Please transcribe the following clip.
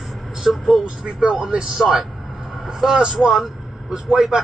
St Paul's to be built on this site. The first one was way back.